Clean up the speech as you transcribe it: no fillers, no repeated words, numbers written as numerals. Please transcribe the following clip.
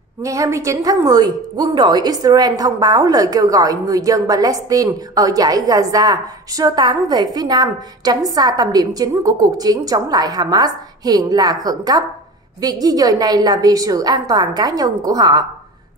Ngày 29 tháng 10, quân đội Israel thông báo lời kêu gọi người dân Palestine ở dải Gaza sơ tán về phía nam, tránh xa tâm điểm chính của cuộc chiến chống lại Hamas hiện là khẩn cấp. Việc di dời này là vì sự an toàn cá nhân của họ.